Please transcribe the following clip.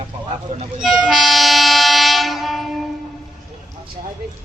পাঁচটা পর্যন্ত।